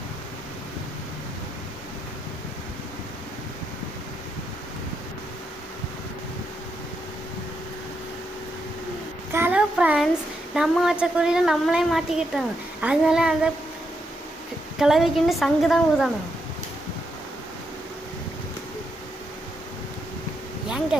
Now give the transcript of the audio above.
Hello friends, நம்ம வச்ச குழியில் நம்மளே மாட்டிக்கிட்டோம். அதனால அந்த கிழவிக்குன்னு சங்கு தான் ஊதணும். ஏங்க?